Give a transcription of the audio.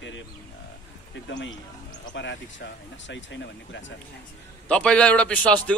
के अरे एकदमै अपराधिक छ, होइन, सही छैन भन्ने कुरा छ। तपाईँलाई एउटा विश्वास।